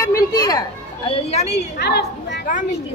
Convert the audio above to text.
मिलती है, यानी कहाँ मिलती है?